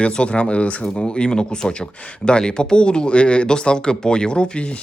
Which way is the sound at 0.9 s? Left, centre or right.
Left.